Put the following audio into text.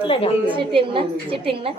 Cheating ना, cheating ना.